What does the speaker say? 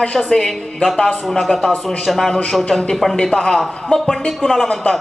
भाषसे गतासु न गतासु शनानुशोचंती पंडितः. मग पंडित कुणाला म्हणतात?